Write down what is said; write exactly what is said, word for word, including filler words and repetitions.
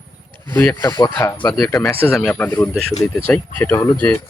দুই একটা কথা বা দুই একটা মেসেজ আমি আপনাদের উদ্দেশ্য দিতে চাই। সেটা হলো যে